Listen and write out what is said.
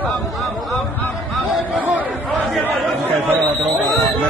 Empezó la tropa.